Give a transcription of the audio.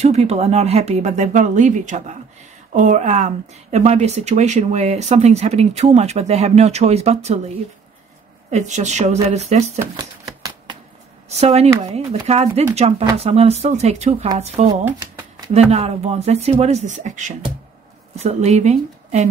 Two people are not happy, but they've got to leave each other. Or it might be a situation where something's happening too much, but they have no choice but to leave. It just shows that it's destined. So anyway, the card did jump out, so I'm going to still take two cards for the Knight of Wands. Let's see, what is this action? Is it leaving?